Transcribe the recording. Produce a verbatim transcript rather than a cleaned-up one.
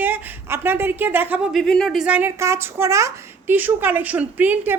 আপনাদেরকে দেখাবো বিভিন্ন ডিজাইনের কাজ করা tissue collection, print.